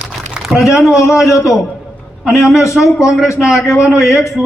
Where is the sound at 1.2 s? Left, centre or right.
Left.